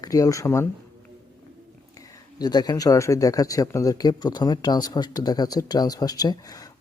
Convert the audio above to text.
Real সমান, যে দেখেন সরাসরি দেখাচ্ছি আপনাদেরকে, প্রথমে ট্রান্সফাস্ট দেখাচ্ছে, ট্রান্সফাস্টে।